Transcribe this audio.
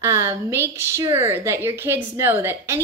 Make sure that your kids know that any